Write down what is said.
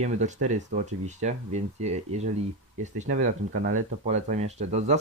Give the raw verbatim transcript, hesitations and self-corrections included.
Do czterystu oczywiście, więc je, jeżeli jesteś nowy na tym kanale, to polecam jeszcze do.